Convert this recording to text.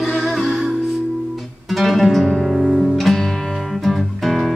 Love.